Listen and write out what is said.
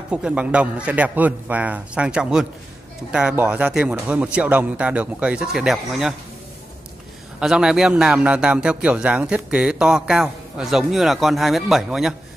Phụ kiện bằng đồng nó sẽ đẹp hơn và sang trọng hơn. Chúng ta bỏ ra thêm hơn 1 triệu đồng chúng ta được một cây rất là đẹp các nhá. Ở dòng này em làm là làm theo kiểu dáng thiết kế to cao, giống như là con 2m7 các nhá.